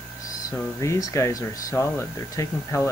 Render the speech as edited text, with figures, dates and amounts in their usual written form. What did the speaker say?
So these guys are solid. They're taking pellet